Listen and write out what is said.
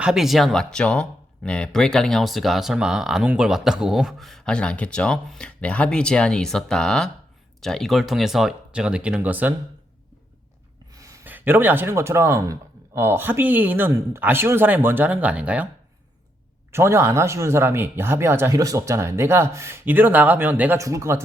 합의 제안 왔죠. 네, 브렛 갈링하우스가 설마 안 온 걸 왔다고 하진 않겠죠. 네, 합의 제안이 있었다. 자, 이걸 통해서 제가 느끼는 것은 여러분이 아시는 것처럼 합의는 아쉬운 사람이 먼저 하는 거 아닌가요? 전혀 안 아쉬운 사람이 야, 합의하자 이럴 수 없잖아요. 내가 이대로 나가면 내가 죽을 것 같은.